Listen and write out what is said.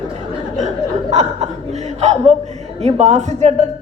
അപ്പം ഈ ഭാസിച്ചേട്ടൻ.